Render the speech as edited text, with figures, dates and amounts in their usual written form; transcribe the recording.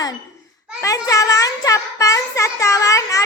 55, 56, 57.